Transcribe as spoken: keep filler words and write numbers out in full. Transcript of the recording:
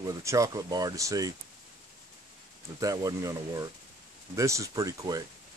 With a chocolate bar to see that that wasn't gonna work. This is pretty quick.